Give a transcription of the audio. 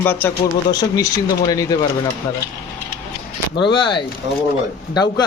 বাচ্চা করবো দর্শক, নিশ্চিন্ত মনে নিতে পারবেন আপনারা। বড় ভাই, হ্যাঁ বড় ভাই। ডাউকা।